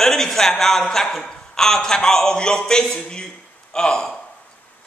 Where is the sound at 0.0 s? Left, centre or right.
Centre.